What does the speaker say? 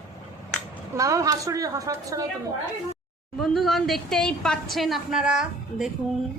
মামা হাত সরিয়ে, হাত সরাও তুমি। বন্ধুগণ দেখতেই পাচ্ছেন আপনারা, দেখুন।